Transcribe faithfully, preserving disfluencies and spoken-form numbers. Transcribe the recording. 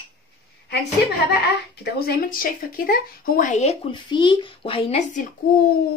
هنسيبها بقى كده اهو زي ما انت شايفه كده، هو هياكل فيه وهينزل كل.